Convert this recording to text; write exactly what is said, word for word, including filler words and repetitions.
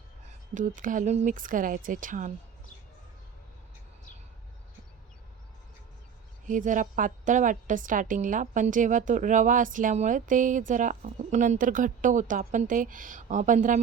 दूध घालून मिक्स करायचे छान. हे जरा पातळ वाटतं स्टार्टिंगला, पण जेव्हा तो रवा असल्यामुळे ते जरा नंतर घट्ट होतं. आपण ते पंधरा.